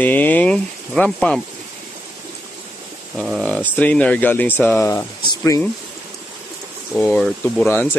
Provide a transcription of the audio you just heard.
Ram pump strainer galing sa spring or tuburan sa